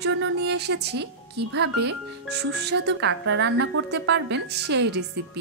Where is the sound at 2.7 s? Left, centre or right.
Right.